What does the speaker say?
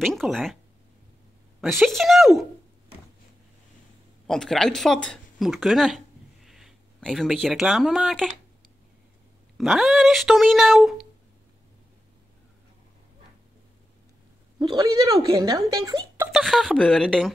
Winkel, hè? Waar zit je nou? Want Kruidvat moet kunnen. Even een beetje reclame maken. Waar is Tommy nou? Moet Olly er ook in? Nou, ik denk niet dat dat gaat gebeuren, denk.